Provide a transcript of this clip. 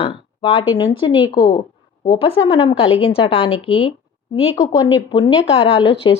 వాటి నుంచి నీకు ఉపశమనం కలిగించటానికి నీకు కొన్ని పుణ్యకార్యాలు.